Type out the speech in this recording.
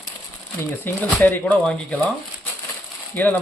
நீங்கள் சிங்கிள் சேரீ கூட வாங்கிக்கலாம். கீழே.